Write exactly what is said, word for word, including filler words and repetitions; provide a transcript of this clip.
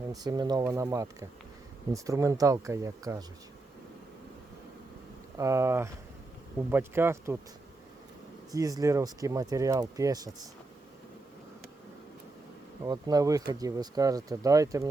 Інсемінована матка. Інструменталка, як кажуть. А у батьках тут тізлеровський матеріал, пешець. От на виході ви скажете, дайте мені.